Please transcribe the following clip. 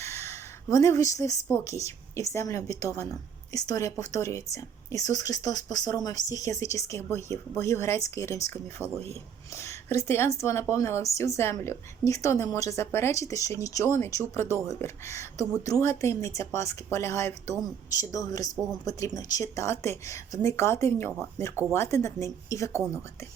Вони вийшли в спокій і в землю обітовану. Історія повторюється. Ісус Христос посоромив всіх язичських богів, богів грецької і римської міфології. Християнство наповнило всю землю. Ніхто не може заперечити, що нічого не чув про договір. Тому друга таємниця Пасхи полягає в тому, що договір з Богом потрібно читати, вникати в нього, міркувати над ним і виконувати.